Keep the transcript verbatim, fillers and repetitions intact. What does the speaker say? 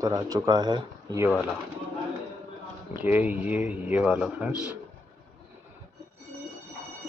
आ चुका है ये वाला, ये ये ये वाला फ्रेंड्स।